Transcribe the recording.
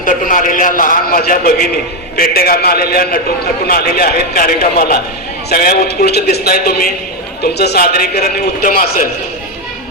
तटून आलेल्या लहान माझ्या भगिनी, फेटे घालून आलेल्या, नटून थटून आलेल्या आहेत कार्यक्रमाला. सगळ्या उत्कृष्ट दिसताय तुम्ही. तुमचं सादरीकरण उत्तम असेल.